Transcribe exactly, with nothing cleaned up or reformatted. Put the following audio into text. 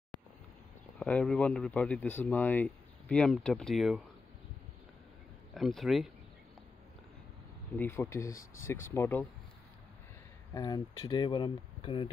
Hi everyone, everybody, this is my B M W M three E forty-six model, and today what I'm gonna do